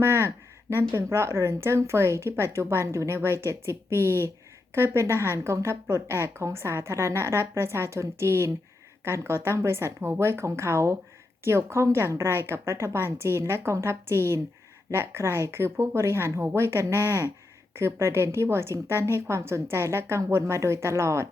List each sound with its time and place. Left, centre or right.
0.0 s a woman's voice: right